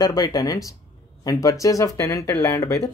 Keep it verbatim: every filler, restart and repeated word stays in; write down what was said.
By tenants and purchase of tenanted land by the.